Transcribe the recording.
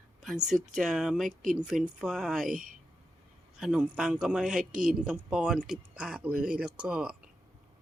พันศึกจะไม่กินเฟรนช์ฟราย ขนมปังก็ไม่ให้กินต้องป้อนติดปากเลย แล้วก็